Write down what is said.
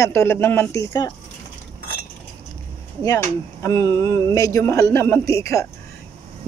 Yan, tulad ng mantika. Yan, medyo mahal na mantika.